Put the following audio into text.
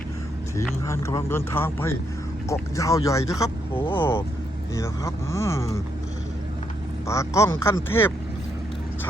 ทีมงานกำลังเดินทางไปเกาะยาวใหญ่นะครับโอ้นี่นะครับ ตากล้องขั้นเทพ